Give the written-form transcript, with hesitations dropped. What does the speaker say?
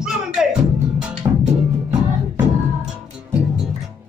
Drum and bass.